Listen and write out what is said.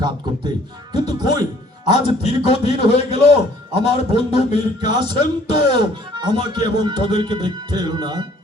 করতে, কিন্তু কই আজ দীর্ঘদিন হয়ে গেল আমার বন্ধু মীর কাসেম তো আমাকে এবং তোদেরকে দেখতে এলো না।